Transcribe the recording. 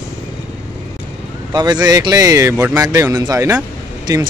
तपाईँ चाहिँ एक्लै भोट माग्दै हुनुहुन्छ होइन? टिम।